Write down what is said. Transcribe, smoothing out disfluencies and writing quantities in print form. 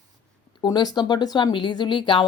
19 নম্বৰটো চোৱা, মিলিজুলি গাঁও।